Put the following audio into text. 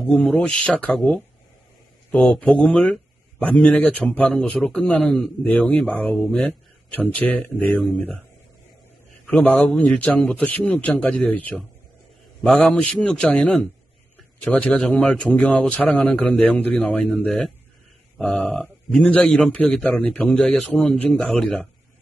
복음으로 시작하고 또 복음을 만민에게 전파하는 것으로 끝나는 내용이 마가복음의 전체 내용입니다. 그리고 마가복음 1장부터 16장까지 되어 있죠. 마가복음 16장에는 제가 정말 존경하고 사랑하는 그런 내용들이 나와 있는데, 믿는 자에게 이런 표적이 따르니 병자에게 손 얹은즉 나으리라.